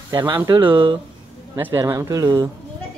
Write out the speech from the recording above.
Biar maam dulu. Mas, biar maam dulu.